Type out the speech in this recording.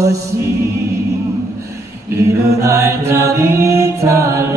Così in un'altra vita.